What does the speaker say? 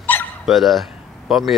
But bought me